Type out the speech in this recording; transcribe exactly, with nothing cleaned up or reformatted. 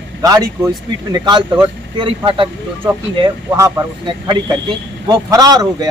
गाड़ी को स्पीड में निकालते हुए तेरही फाटक जो चौकी है वहां पर उसने खड़ी करके वो फरार हो गया।